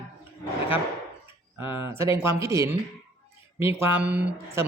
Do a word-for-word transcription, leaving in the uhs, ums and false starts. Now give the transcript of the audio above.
นะครับ แสดงความคิดเห็น มีความเส